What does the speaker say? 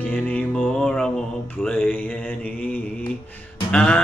Anymore, I won't play any.